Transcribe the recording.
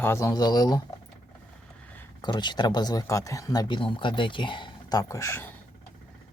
Газом залило. Коротше, треба звикати. На білому кадеті також.